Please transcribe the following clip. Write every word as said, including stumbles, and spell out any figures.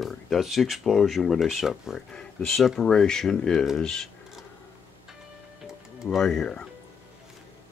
That's the explosion where they separate. The separation is right here.